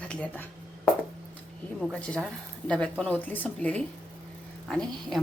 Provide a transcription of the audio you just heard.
घातली आता ही मुगाची डाळ डब्यात पण ओतली संपलेली आणि.